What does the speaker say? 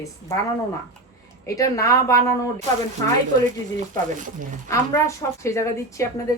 বানানো না, এটা না বানানো পাবেন, হাই কোয়ালিটির জিনিস পাবেন। আমরা সব সেই জায়গা দিচ্ছি আপনাদের।